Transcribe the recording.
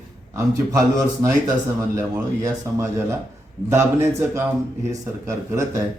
आमचे फॉलोअर्स नाहीत असं म्हणल्यामुळं या समाजाला दाबण्याचं काम हे सरकार करत आहे.